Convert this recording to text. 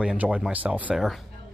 Enjoyed myself there.